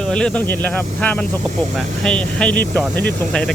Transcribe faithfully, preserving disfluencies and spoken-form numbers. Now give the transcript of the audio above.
อเรื่องต้องเห็นแล้วครับ ถ้ามันสกปรกนะให้ให้รีบจอดให้รีบสงสัยแต่